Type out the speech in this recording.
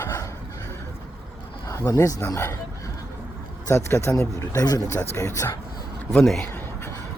Вони з нами цацкатися не будуть, та й вже не цацкаються. Вони.